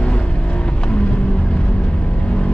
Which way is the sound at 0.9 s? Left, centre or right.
Left.